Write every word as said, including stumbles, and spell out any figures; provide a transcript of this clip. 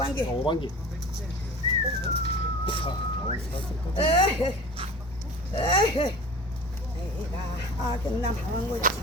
오반기. 에헤 에헤. 에이가 경남 함안군.